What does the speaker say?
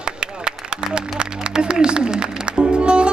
Ευχαριστούμε.